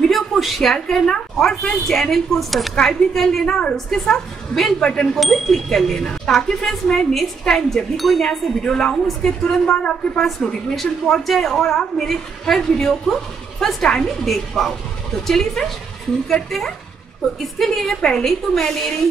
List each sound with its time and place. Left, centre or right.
0.0 s a sound: centre
0.7 s a woman's voice: centre
3.4 s a woman's voice: centre
3.7 s a woman's voice: centre
10.7 s a woman's voice: centre